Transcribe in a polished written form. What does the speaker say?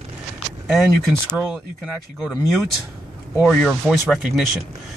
And you can scroll, you can actually go to mute or your voice recognition.